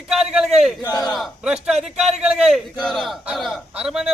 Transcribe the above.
ಅಧಿಕಾರಿಗಳಿಗೆ, ಭ್ರಷ್ಟ ಅಧಿಕಾರಿಗಳಿಗೆ, ಅರಮನೆ.